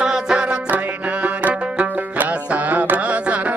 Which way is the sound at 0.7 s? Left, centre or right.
Right.